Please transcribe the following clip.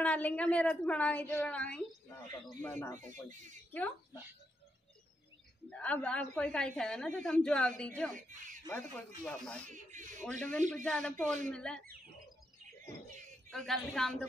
बना लेंगे, मेरा तो बना ही तो बना ही। ना मैं ना को कोई। क्यों? अब कोई काई खाएगा ना तो तुम जवाब दीजिए। मैं तो कोई जवाब ना। उल्टे में कुछ ज्यादा पोल मिले, कोई गलत काम तो।